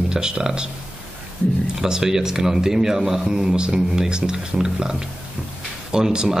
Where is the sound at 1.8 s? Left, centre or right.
Centre.